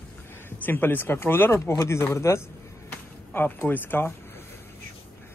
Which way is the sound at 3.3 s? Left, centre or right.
Left.